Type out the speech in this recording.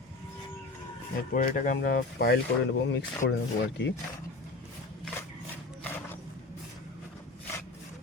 এরপর এটাকে আমরা পাইল করে নেবো, মিক্স করে নেবো আর কি।